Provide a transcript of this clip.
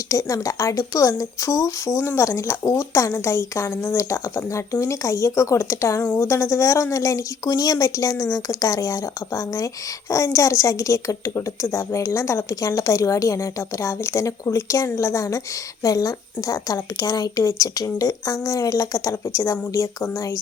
നമ്മുടെ അടുപ്പ് വന്ന് ഫൂ ഫൂ എന്നും പറഞ്ഞുള്ള ഊത്താണ് ഇതായി കാണുന്നത് കേട്ടോ. അപ്പം നടുവിന് കൈയൊക്കെ കൊടുത്തിട്ടാണ് ഊതണത്. വേറെ ഒന്നുമല്ല, എനിക്ക് കുനിയാൻ പറ്റില്ല എന്ന് നിങ്ങൾക്കൊക്കെ അറിയാമല്ലോ. അപ്പോൾ അങ്ങനെ അഞ്ചാറ് ചകിരിയൊക്കെ ഇട്ട് കൊടുത്ത് ഇതാ വെള്ളം തിളപ്പിക്കാനുള്ള പരിപാടിയാണ് കേട്ടോ. അപ്പോൾ രാവിലെ തന്നെ കുളിക്കാനുള്ളതാണ് വെള്ളം ഇതാ തിളപ്പിക്കാനായിട്ട് വെച്ചിട്ടുണ്ട്. അങ്ങനെ വെള്ളമൊക്കെ തിളപ്പിച്ച് ഇതാ മുടിയൊക്കെ ഒന്ന്.